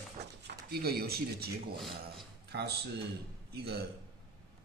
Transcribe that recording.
一个游戏的结果呢，它是一个。